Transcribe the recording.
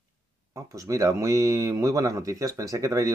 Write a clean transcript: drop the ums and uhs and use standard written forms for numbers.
Ah, pues mira, muy, muy buenas noticias. Pensé que traería